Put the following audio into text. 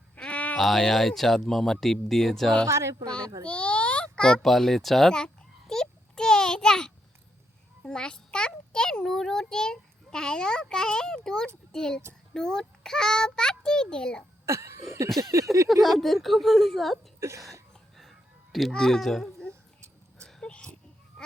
আয় আয় চাঁদ মামা টিপ দিয়ে যা। পারে পুরোটাই পারে। কপালে চাঁদ। টিপতে যা। মাসকামকে নুরুদ্দিন তারও গায়ে দুধ দিল, দুধ খাওয়া পাতি দিল। চাঁদের কপালে চাঁদ। টিপ দিয়ে যা।